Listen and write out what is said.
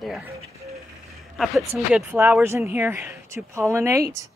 There. I put some good flowers in here to pollinate.